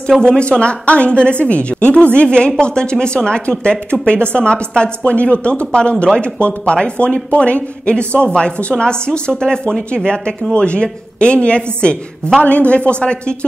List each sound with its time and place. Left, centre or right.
0.2 s a woman's voice: centre